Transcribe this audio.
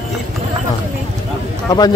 Apa?